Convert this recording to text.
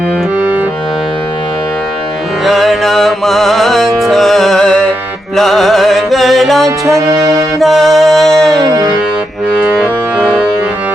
तुझ्या नामाचा लागला छंद.